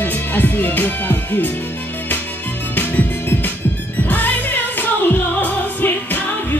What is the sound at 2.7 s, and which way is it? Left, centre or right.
Music, left.